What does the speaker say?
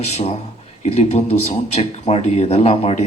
ಇಲ್ಲಿ ಬಂದು sound check ಮಾಡಿ, ಅದೆಲ್ಲ ಮಾಡಿ.